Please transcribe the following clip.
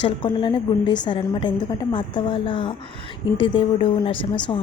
పెంచలకోనలోనే గుండేస్తారనమాట. ఎందుకంటే మా అత్త వాళ్ళ ఇంటి దేవుడు నరసింహస్వామి.